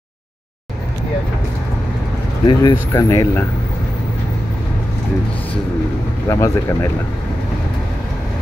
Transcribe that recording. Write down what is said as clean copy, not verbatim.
Ese es canela. Es ramas de canela.